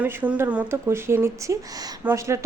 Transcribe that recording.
আমি সুন্দর মতো কষিয়ে নিচ্ছি। মশলাটা।